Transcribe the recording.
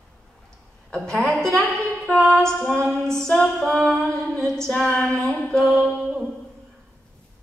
A path that I had crossed once upon a time ago.